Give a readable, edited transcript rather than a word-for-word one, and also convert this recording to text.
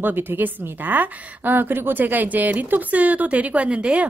방법이 되겠습니다. 그리고 제가 이제 리톱스도 데리고 왔는데요.